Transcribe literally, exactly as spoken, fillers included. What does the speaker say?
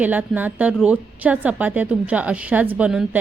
केलात ना तर रोजच्या चपात्या तुमच्या अशाच बनवून.